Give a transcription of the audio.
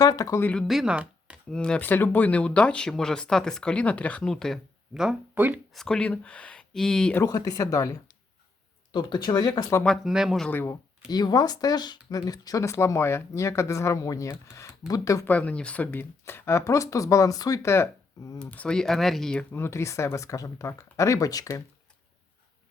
Карта, коли людина після любої неудачі може встати з коліна, тряхнути, да, пыль з колін і рухатися далі. Тобто чоловіка сламати неможливо. І вас теж нічого не сламає, ніяка дисгармонія. Будьте впевнені в собі. Просто збалансуйте свої енергії внутрі себе, скажімо так. Рибочки.